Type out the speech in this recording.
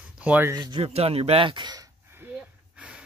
Water just dripped on your back. Yep.